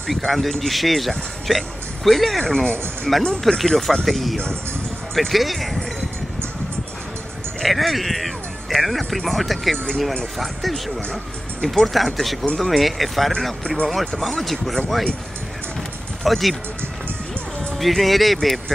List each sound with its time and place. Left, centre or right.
0.1 s speech: centre
2.4 s speech: centre
7.6 s speech: centre
11.9 s speech: centre
16.3 s speech: centre
17.7 s speech: centre